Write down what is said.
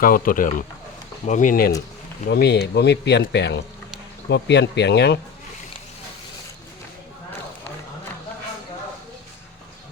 ก่าตัวเดิม บ่มีเน้นบ่มีเปลี่ยนแปลง บ่เปลี่ยนแปลงหยัง